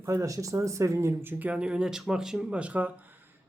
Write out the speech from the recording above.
Paylaşırsanız sevinirim. Çünkü yani öne çıkmak için başka.